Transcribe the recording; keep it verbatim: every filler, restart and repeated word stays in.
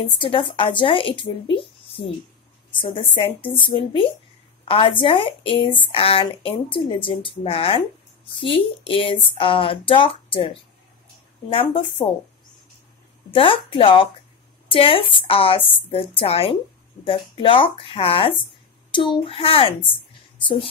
Instead of Ajay, it will be he. So the sentence will be, Ajay is an intelligent man. He is a doctor. Number four. The clock tells us the time. The clock has two hands. So